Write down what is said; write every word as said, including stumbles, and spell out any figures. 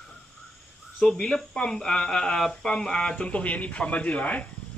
So bila pump uh, uh, pump uh, contoh yang ni pump baja lah eh.